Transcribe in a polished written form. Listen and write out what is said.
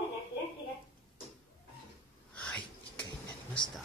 はい、1回になりました。